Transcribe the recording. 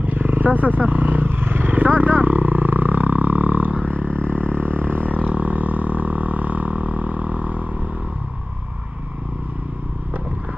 Sir sir sir sir sir.